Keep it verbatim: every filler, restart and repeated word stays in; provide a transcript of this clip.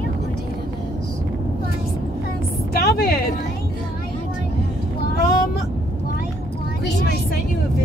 Indeed it is. Stop it! Um, Kristen, I sent you a video.